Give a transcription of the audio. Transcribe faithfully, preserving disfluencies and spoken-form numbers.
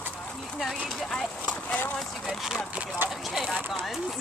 You, no, you. I, I don't want you guys to have to get off and get back on.